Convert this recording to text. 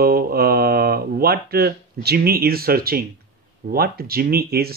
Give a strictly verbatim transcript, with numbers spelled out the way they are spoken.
So uh, what Jimmy is searching, what Jimmy is.